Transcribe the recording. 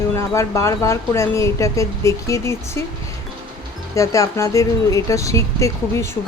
আবার বারবার করে আমি এটাকে দেখিয়ে দিচ্ছি যাতে আপনাদের এটা শিখতে খুবই সুবিধা।